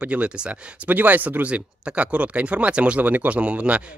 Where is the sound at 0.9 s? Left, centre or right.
Right.